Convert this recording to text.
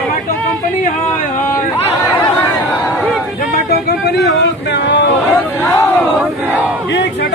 Zomato company हाय हाय, Zomato company होश में आओ।